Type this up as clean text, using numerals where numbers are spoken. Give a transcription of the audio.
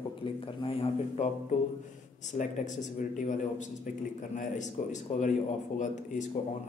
को क्लिक करना है। यहाँ पे top to select accessibility वाले ऑप्शंस पे क्लिक करना है। इसको अगर ये ऑफ होगा तो इसको ऑन।